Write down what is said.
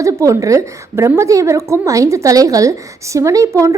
போன்று பிரம்மதேவருக்கும் 5 தலைகள், சிவனை போன்று.